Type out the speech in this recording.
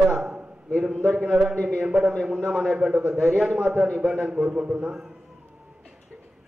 మీరు ముందరికి నడండి, మీ ఎంబట మేము ఉన్నాం అనేటువంటి ఒక ధైర్యాన్ని మాత్రాన్ని ఇవ్వండి అని కోరుకుంటున్నా.